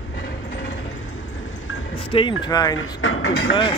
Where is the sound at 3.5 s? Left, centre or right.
Centre.